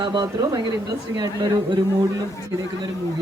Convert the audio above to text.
കഥാപാത്രവും ഭയങ്കര ഇൻട്രസ്റ്റിംഗ് ആയിട്ടുള്ള ഒരു മൂഡിലും ചെയ്തേക്കുന്ന ഒരു മൂവി.